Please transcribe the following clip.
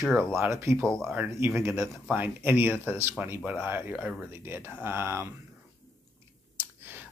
Sure, a lot of people aren't even going to find any of this funny, but I really did.